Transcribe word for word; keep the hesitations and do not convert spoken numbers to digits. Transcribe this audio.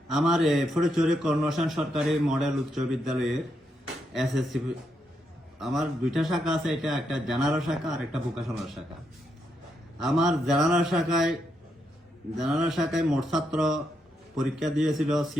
আমার ফটিকছড়ি কর্ণসেন সরকারি মডেল উচ্চ বিদ্যালয়ের এসএসসি, আমার দুইটা শাখা আছে, এটা একটা জেনারেল শাখা আর একটা ভোকেশনাল শাখা। আমার জেনারেল শাখায় জেনারেল শাখায় মোট ছাত্র পরীক্ষা দিয়েছিল।